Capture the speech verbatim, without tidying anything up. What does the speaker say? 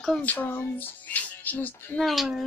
Come from? Just now.